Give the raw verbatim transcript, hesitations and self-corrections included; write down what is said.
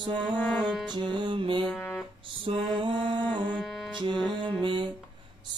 सोच में सोच में।